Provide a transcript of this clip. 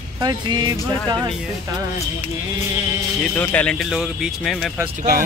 अजीब दास्तां है ये। ये दो टैलेंटेड लोगों के बीच में मैं फंस चुका हूँ।